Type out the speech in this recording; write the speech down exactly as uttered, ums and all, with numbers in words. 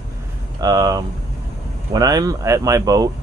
Um, when I'm at my boat,